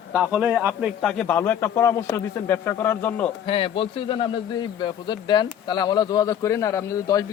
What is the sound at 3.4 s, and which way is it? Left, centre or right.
A man's voice, left.